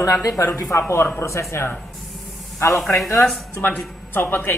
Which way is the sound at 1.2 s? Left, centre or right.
Left.